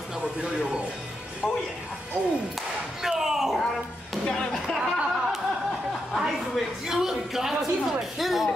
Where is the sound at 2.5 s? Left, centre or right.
Centre.